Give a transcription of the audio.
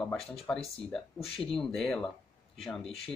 Bastante parecida. O cheirinho dela, já andei.